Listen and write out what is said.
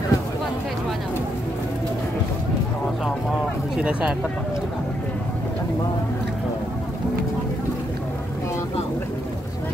Sama-sama isine 50 kok.